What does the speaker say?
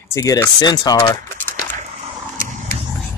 To get a Centaur.